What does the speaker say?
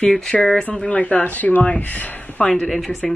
Future or something like that, she might find it interesting.